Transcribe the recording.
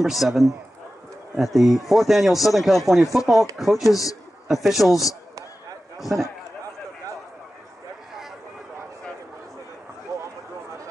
Number 7 at the 4th Annual Southern California Football Coaches Officials Clinic.